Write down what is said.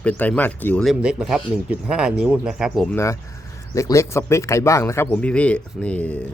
เป็นไตรมาสจิ๋วเล่มเล็กนะครับ 1.5 นิ้วนะครับผมนะ เล็กๆ สเปคใครบ้างนะครับผมพี่ๆนี่